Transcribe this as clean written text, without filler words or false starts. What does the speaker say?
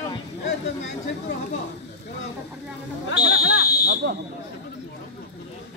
ହବ।